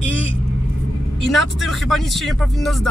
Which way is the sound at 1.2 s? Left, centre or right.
Centre.